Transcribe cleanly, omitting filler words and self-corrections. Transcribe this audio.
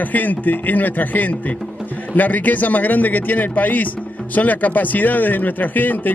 Gente es nuestra gente. La riqueza más grande que tiene el país son las capacidades de nuestra gente.